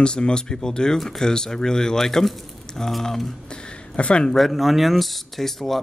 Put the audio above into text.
Than most people do because I really like them. I find red onions taste a lot